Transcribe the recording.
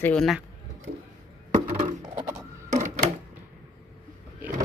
Una.